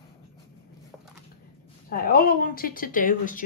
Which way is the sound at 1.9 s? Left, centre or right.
Left.